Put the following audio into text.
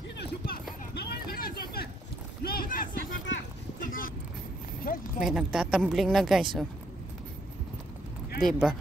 May nagtatambling na, guys, oh. Diba?